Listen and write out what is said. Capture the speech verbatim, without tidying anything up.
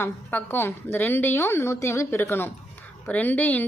பக்கம் இந்த ரெண்டையும் இந்த நூற்றி ஐம்பது பெருக்கணும். இப்போ ரெண்டு.